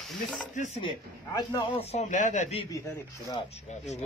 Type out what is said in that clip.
ل6 سنين. عندنا ensemble هذا bébé ثاني شباب شباب.